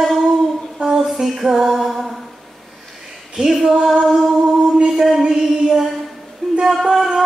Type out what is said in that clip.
Алфика, Кивалу метания да.